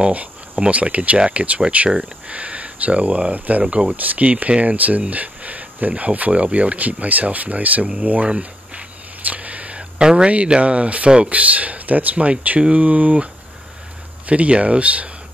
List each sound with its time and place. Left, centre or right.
0.0 s speech: right
8.4 s a sound: right
9.9 s speech: right